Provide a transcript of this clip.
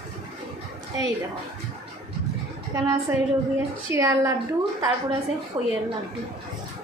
এই দেখো, এখানে আছে হইল গিয়া চিড়ার লাড্ডু, তারপরে আছে খইয়ের লাড্ডু।